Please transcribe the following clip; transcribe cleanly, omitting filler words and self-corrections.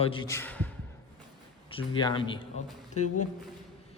Chodzić drzwiami od tyłu.